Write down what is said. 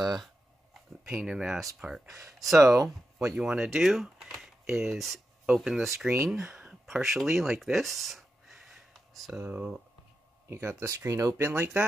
Pain in the ass part. So what you want to do is open the screen partially like this. So you got the screen open like that.